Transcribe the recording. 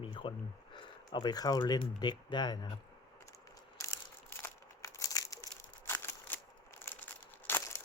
มีคน เอาไปเข้าเล่นเด็กได้นะครับ